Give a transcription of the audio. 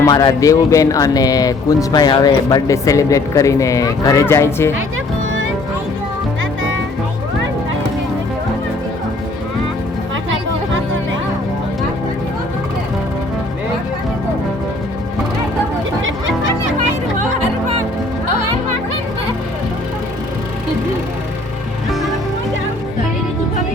અમારા દેવુબેન અને કુંજભાઈ હવે બર્થડે સેલિબ્રેટ કરીને ઘરે જાય છે.